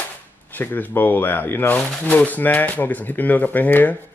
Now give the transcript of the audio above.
Check this bowl out, you know. A little snack. Gonna get some hippie milk up in here.